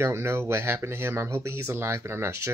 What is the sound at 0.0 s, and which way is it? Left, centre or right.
Speech, right.